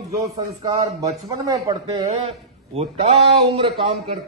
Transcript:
जो संस्कार बचपन में पड़ते हैं वो ताउम्र काम करते।